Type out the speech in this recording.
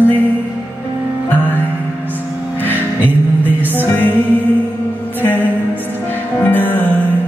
Eyes in this sweetest night.